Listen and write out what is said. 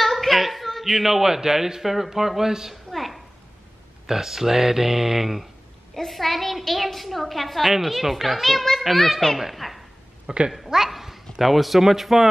Hey, you know what Daddy's favorite part was? What? The sledding. The sledding and snow castle. And the snow castle. And the snowman. Okay. What? That was so much fun.